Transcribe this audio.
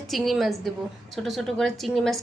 চিংড়ি মাছ দেবো, ছোট ছোট করে চিংড়ি মাছ।